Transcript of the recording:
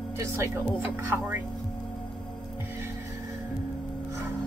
Just like overpowering.